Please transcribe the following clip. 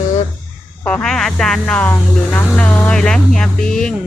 ด ขอให้อาจารย์หน่องหรือน้องเนยและเฮียปิง